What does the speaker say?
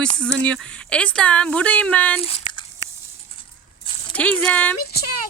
Huysuzlanıyor. Eslem, buradayım ben. Teyzem. Çek.